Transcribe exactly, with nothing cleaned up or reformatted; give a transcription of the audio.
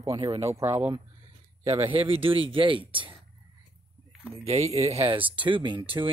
On here with no problem. You have a heavy duty gate. The gate, it has tubing, two